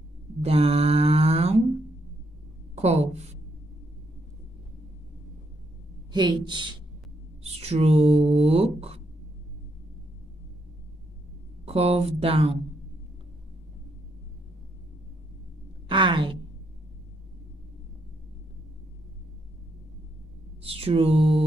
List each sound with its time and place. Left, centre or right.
0.4 s mantra: right
2.7 s a woman's voice: right
6.1 s a woman's voice: centre
11.6 s speech: right
15.9 s a woman's voice: centre
20.6 s speech: right